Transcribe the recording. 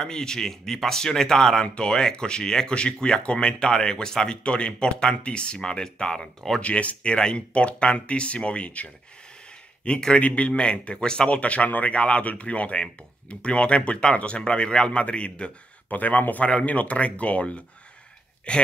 Amici di Passione Taranto, eccoci qui a commentare questa vittoria importantissima del Taranto. Oggi era importantissimo vincere. Incredibilmente, questa volta ci hanno regalato il primo tempo. Il primo tempo il Taranto sembrava il Real Madrid, potevamo fare almeno 3 gol. E